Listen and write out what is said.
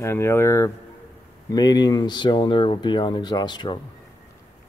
And the other mating cylinder will be on the exhaust stroke.